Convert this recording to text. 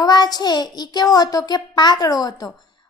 છે એ કેવો હતો કે પાતળો હતો.